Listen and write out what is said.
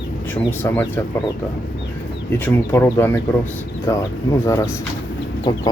Чому саме ця порода? І чому порода, а не крос? Так, ну зараз.